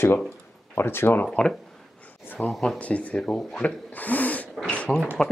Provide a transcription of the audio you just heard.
違う。あれ違うな。あれ ?380、あれ ?38。